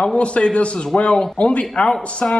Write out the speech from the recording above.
I will say this as well. On the outside